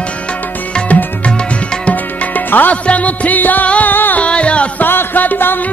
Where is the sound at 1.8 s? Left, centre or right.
Left.